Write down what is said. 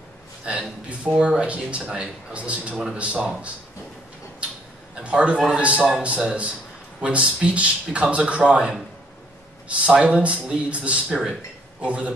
And before I came tonight, I was listening to one of his songs. And part of one of his songs says, "When speech becomes a crime, silence leads the spirit over the